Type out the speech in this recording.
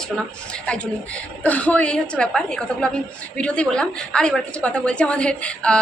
না, তাই জন্য। তো এই হচ্ছে ব্যাপার, এই কথাগুলো আমি ভিডিওতেই বললাম। আর এবার কিছু কথা বলছি আমাদের।